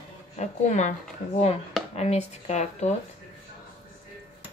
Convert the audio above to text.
Acum vom amesteca tot.